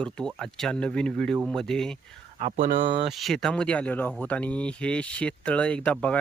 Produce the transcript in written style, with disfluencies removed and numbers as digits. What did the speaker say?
करतो. आजच्या नवीन व्हिडिओमध्ये आपण शेतामध्ये आलेलो आहोत आणि हे शेततळं एकदा बघा.